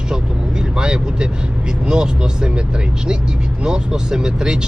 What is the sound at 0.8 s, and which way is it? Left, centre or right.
Vehicle, right.